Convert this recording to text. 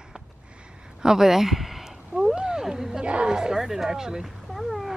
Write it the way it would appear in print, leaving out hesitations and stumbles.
Over there. I think that's where we started, actually.